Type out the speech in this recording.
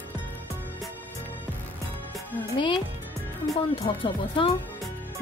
그 다음에 한 번 더 접어서.